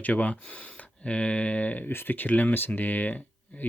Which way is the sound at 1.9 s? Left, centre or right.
Left.